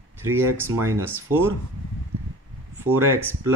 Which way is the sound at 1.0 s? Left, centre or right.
Right.